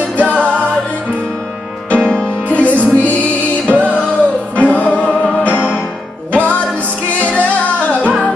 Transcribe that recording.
Dark, 'cause we both know what we're scared of.